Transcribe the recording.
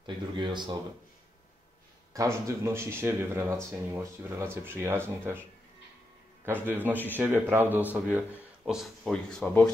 tej drugiej osoby. Każdy wnosi siebie w relację miłości, w relację przyjaźni też. Każdy wnosi siebie, prawdę o sobie, o swoich słabościach.